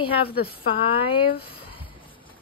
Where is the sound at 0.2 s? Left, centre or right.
Left.